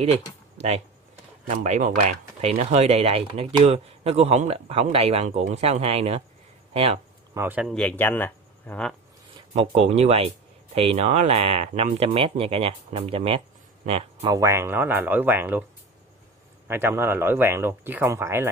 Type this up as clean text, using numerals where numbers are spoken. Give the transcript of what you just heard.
Đi. Đây, 57 màu vàng thì nó hơi đầy đầy, nó chưa, nó cũng không đầy bằng cuộn 62 nữa, thấy không? Màu xanh vàng chanh nè. Đó. Một cuộn như vậy thì nó là 500m nha cả nhà, 500m nè. Màu vàng nó là lõi vàng luôn, ở trong nó là lõi vàng luôn, chứ không phải là.